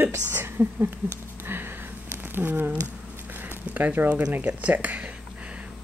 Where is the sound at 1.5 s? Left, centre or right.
Right.